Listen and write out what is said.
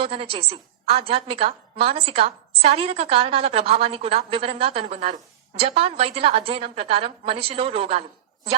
చేసి ఆధ్యాత్మిక, మానసిక, శారీరక కారణాల ప్రభావాన్ని కూడా వివరంగా కనుగొన్నారు. జపాన్ వైద్యుల అధ్యయనం ప్రకారం మనిషిలో రోగాలు.